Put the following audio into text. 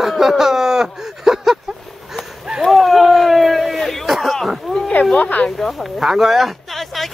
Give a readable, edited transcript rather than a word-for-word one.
千祈唔好行過去。行過去啊！